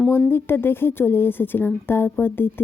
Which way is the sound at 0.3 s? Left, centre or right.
Left.